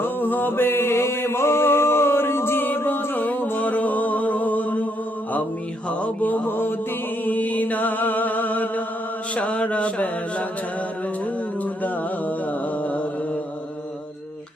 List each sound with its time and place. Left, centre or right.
0.0 s music: left
6.0 s mantra: left
7.3 s music: left
9.3 s mantra: left